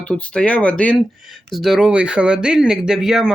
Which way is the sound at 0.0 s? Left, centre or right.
Left.